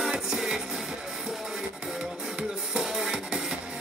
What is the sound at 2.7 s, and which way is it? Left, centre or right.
Music, centre.